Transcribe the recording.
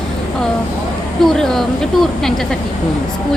Tour, म्हणजे tour त्यांच्यासाठी school.